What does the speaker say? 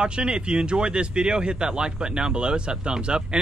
Watching. If you enjoyed this video, hit that like button down below. It's that thumbs up. And